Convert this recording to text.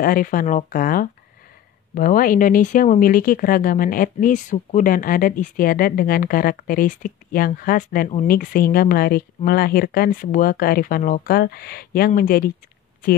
Kearifan lokal, bahwa Indonesia memiliki keragaman etnis, suku, dan adat istiadat dengan karakteristik yang khas dan unik sehingga melahirkan sebuah kearifan lokal yang menjadi ciri.